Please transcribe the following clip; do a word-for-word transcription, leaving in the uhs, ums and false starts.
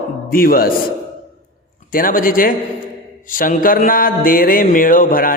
દિવસ. તેના પછી છે, શંકરના દેરે મેળો ભરાણી.